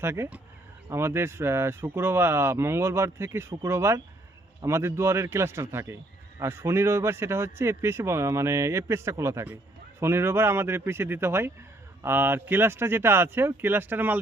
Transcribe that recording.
থাকে আমাদের শুক্রবার, মঙ্গলবার থেকে শুক্রবার আমাদের দুয়ারের ক্লাস্টার থাকে, আর শনি রবিবার সেটা হচ্ছে এপিএসসি, মানে এপিএসটা খোলা থাকে। শনি রবিবার আমাদের এপিএসসি দিতে হয়। আর ক্লাসটা যেটা আছে, ক্লাসটার মাল।